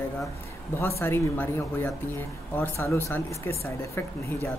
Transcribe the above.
बहुत सारी बीमारियां हो जाती हैं और सालों साल इसके साइड इफ़ेक्ट नहीं जाते।